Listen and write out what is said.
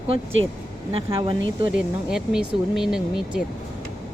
ก็7นะคะ วันนี้ตัวเด่นน้องเอสมี0มี1มี7